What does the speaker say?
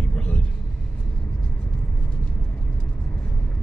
Neighborhood.